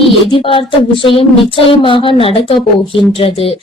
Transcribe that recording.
எதிர்பார்த்த விஷயம் நிச்சயமாக நடக்க போகின்றது.